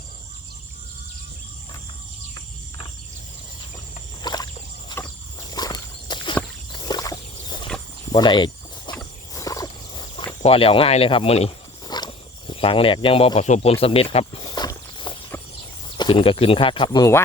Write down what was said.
บ่ได้ พอแล้วง่ายเลยครับมื้อนี้ หลังแรกยังบ่ประสบผลสำเร็จครับ ขึ้นก็ขึ้นคักครับ มื้อวา